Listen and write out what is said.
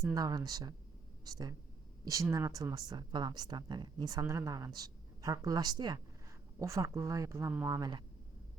Davranışı, işte işinden atılması falan fistan, hani insanların davranışı farklılaştı ya, o farklılığa yapılan muamele.